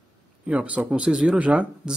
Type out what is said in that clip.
E ó, pessoal, como vocês viram, já